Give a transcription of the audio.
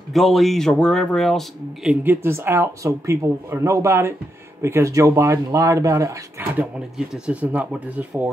gullies or wherever else and get this out so people know about it, because Joe Biden lied about it. I don't want to get this. This is not what this is for.